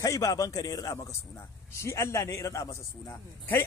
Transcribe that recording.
Kai babanka ne ya raɗa maka suna, shi Allah ne ya raɗa masa suna. Kai.